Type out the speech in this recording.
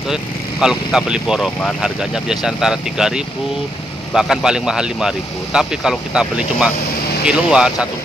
Kalau kita beli borongan harganya biasanya antara 3.000, bahkan paling mahal 5.000. Tapi kalau kita beli cuma kiloan, 1